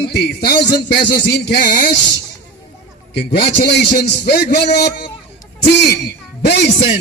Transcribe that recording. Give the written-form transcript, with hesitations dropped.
20,000 pesos in cash. Congratulations, third runner-up, Team Boysen.